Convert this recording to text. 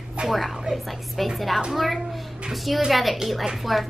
4 hours, like space it out more. She would rather eat like 4 or